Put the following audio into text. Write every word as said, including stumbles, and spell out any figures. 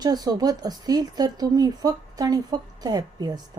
सोबत असतील तर तुम्ही फक्त आणि फक्त हॅप्पी असता.